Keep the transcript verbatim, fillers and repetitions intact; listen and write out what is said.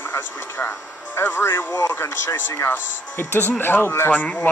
As we can. Every worgen chasing us. It doesn't help when